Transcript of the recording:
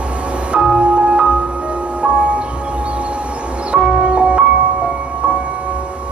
(no speech)